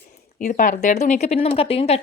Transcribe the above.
ഇത് പർദ്ദയുടെ തുണിയൊക്കെ പിന്നെ നമുക്ക് അധികം.